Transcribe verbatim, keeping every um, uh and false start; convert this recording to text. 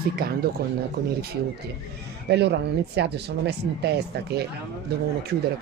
Trafficando con, con i rifiuti. Beh, loro hanno iniziato, si sono messi in testa che dovevano chiudere.